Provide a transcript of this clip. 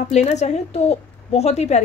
आप लेना चाहें तो बहुत ही प्यारी।